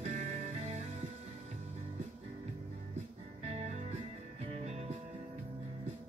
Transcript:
(no speech)